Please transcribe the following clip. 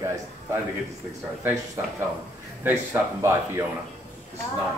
Guys, time to get this thing started. Thanks for stopping by, Fiona. This is not.